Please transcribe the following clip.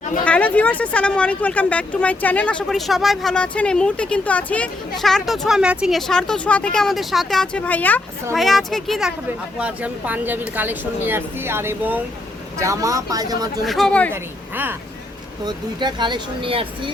Hello viewers, আসসালামু আলাইকুম, welcome back to my channel. আশা করি সবাই ভালো আছেন। এই মুহূর্তে কিন্তু আছি সার্থ ছোঁয়া ম্যাচিং এ। সার্থ ছোঁয়া থেকে আমাদের সাথে আছে ভাইয়া। ভাইয়া, আজকে কি দেখাবেন? আপু, আজকে আমি পাঞ্জাবির কালেকশন নিয়ে আসছি আর এবং জামা পায়জামার জন্য সবাই। চিকনকারি। হ্যাঁ, তো দুইটা কালেকশন নিয়ে আসছি।